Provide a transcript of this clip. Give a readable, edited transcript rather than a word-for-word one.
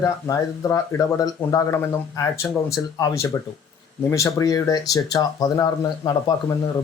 നയതന്ത്ര ഇടപെടൽ ഉണ്ടാകണമെന്നും ആക്ഷൻ കൗൺസിൽ ആവശ്യപ്പെട്ടു. നിമിഷപ്രിയയുടെ ശിക്ഷ 16-ന് നടപ്പാക്കുമെന്ന്.